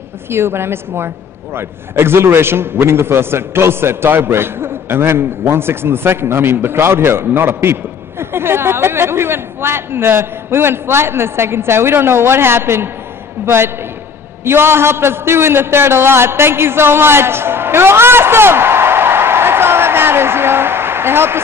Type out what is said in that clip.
A few, but I missed more. All right. Exhilaration, winning the first set, close set, tie break, and then 1-6 in the second. I mean, the crowd here, not a peep. Yeah, we went flat in the second set. We don't know what happened, but you all helped us through in the third a lot. Thank you so much. You were awesome. That's all that matters, you know. They helped us.